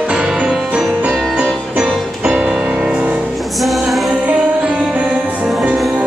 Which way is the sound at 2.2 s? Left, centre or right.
Centre.